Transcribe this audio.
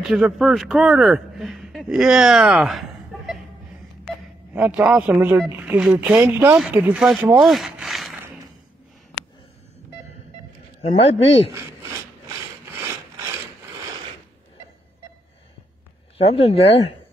To the first quarter. Yeah. That's awesome. Is there change dump? Did you find some more? There might be. Something there.